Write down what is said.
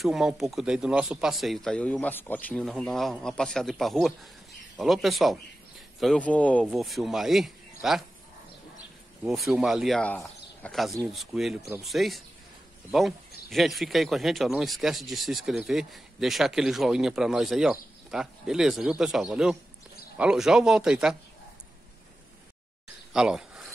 Filmar um pouco daí do nosso passeio, tá? Eu e o mascotinho, nós vamos dar uma passeada aí pra rua. Falou, pessoal? Então eu vou filmar aí, tá? Vou filmar ali a casinha dos coelhos pra vocês, tá bom? Gente, fica aí com a gente, ó. Não esquece de se inscrever, deixar aquele joinha pra nós aí, ó. Tá? Beleza, viu, pessoal? Valeu? Falou, já eu volto aí, tá? Olha lá, ó.